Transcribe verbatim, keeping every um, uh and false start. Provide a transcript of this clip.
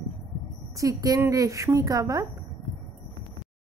Chicken রেশমি কাবাব।